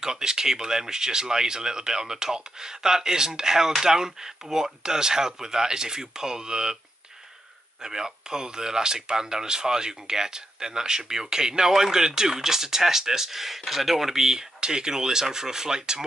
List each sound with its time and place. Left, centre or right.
0.0 s speech: right
7.8 s speech: centre